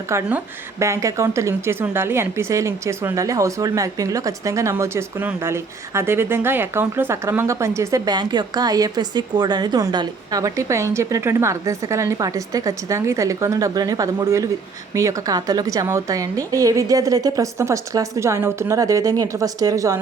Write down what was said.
కార్డును bank అకౌంట్తో link చేసి ఉండాలి, ఎన్పిసిఐ లింక్ చేసి ఉండాలి, హౌస్ హోల్డ్ మ్యాపింగ్లో ఖచ్చితంగా నమోదు చేసుకుని ఉండాలి. అదేవిధంగా అకౌంట్లో సక్రమంగా పనిచేసే బ్యాంక్ యొక్క ఐఎఫ్ఎస్సి కోడ్ అనేది ఉండాలి. కాబట్టి పైన చెప్పినటువంటి మార్గదర్శకాలన్నీ పాటిస్తే ఖచ్చితంగా ఈ తల్లికి వందనం డబ్బులు అనేవి 13,000 మీ యొక్క ఖాతాలోకి జమ అవుతాయండి. ఏ విద్యార్థులు అయితే ప్రస్తుతం ఫస్ట్ క్లాస్కి జాయిన్ అవుతున్నారో, అదేవిధంగా inter first year join.